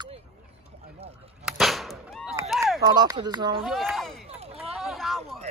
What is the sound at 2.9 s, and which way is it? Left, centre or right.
Speech, centre.